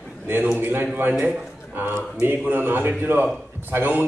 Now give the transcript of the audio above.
నేను మీలాంటి వాడినే, మీకు నా నాలెడ్జ్లో సగం.